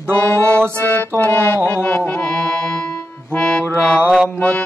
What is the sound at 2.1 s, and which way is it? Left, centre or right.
Music, centre.